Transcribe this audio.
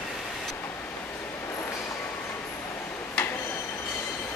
(no speech)